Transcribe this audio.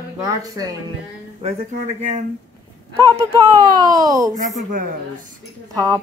Unboxing. What's it called again? Poppables! Poppables.